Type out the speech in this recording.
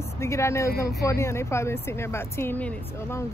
To get our nails done before then. They probably been sitting there about 10 minutes or longer.